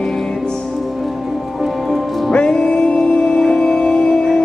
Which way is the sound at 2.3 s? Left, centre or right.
Centre.